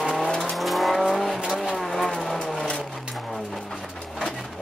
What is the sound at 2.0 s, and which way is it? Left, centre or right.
Vehicle, centre.